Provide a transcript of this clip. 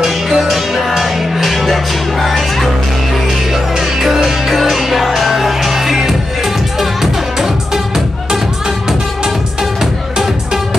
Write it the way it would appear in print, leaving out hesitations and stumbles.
Good night. That tonight's gonna be a good, good night.